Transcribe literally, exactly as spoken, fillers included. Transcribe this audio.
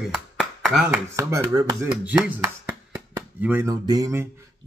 Finally, somebody representing Jesus. You ain't no demon.